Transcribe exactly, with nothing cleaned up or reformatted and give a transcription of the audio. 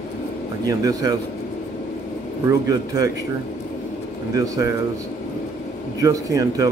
Again, this has real good texture, and this has, just can't tell.